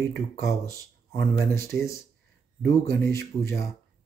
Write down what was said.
To cows on Wednesdays. Do Ganesh Puja.